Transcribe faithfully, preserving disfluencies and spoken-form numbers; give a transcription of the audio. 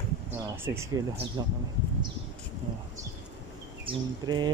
Uh, sa eskwelahan lang kami. Uh, yung tren.